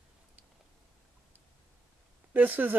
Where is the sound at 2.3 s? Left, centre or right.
Right.